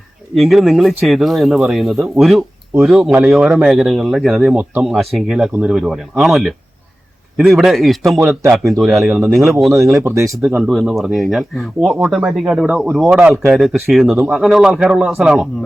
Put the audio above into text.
എങ്കിലും നിങ്ങൾ ചെയ്തത് എന്ന് പറയുന്നത് ഒരു മലയോര മേഖലകളിലെ ജനതയെ മൊത്തം ആശങ്കയിലാക്കുന്ന ഒരു പരിപാടിയാണ്, ആണോ അല്ലേ? ഇത് ഇവിടെ ഇഷ്ടം പോലെ ടാപ്പിംഗ് തൊഴിലാളികളുണ്ട്. നിങ്ങൾ പോകുന്ന നിങ്ങൾ ഈ പ്രദേശത്ത് കണ്ടു എന്ന് പറഞ്ഞു കഴിഞ്ഞാൽ ഓട്ടോമാറ്റിക്കായിട്ട് ഇവിടെ ഒരുപാട് ആൾക്കാർ കൃഷി ചെയ്യുന്നതും അങ്ങനെയുള്ള ആൾക്കാരുള്ള സ്ഥലമാണോ?